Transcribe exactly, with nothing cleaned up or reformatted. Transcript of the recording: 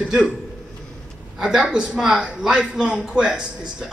To do. Uh, that was my lifelong quest, is to